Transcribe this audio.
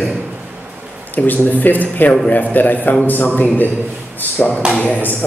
It was in the fifth paragraph that I found something that struck me as